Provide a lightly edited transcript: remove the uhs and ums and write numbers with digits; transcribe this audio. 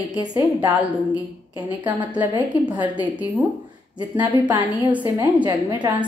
तरीके से डाल दूंगी। कहने का मतलब है कि भर देती हूँ, जितना भी पानी है उसे मैं जग में ट्रांसफर।